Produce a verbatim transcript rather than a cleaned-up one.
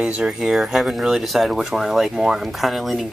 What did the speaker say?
Razor here. Haven't really decided which one I like more. I'm kind of leaning